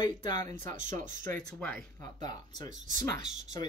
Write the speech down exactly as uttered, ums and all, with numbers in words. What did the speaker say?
Straight down into that shot straight away, like that. So it's smashed. So